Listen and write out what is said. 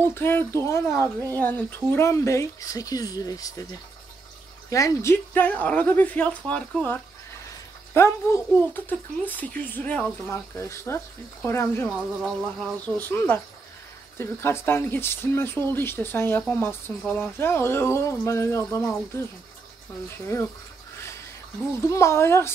Oltaya Doğan abi, yani Turan Bey 800 lira istedi. Yani cidden arada bir fiyat farkı var. Ben bu olta takımını 800 liraya aldım arkadaşlar. Koremcim aldı, Allah razı olsun da. İşte birkaç tane geçiştirmesi oldu işte, sen yapamazsın falan filan. Oğlum ben öyle adamı aldırırım. Öyle şey yok. Buldum mu alacaksın.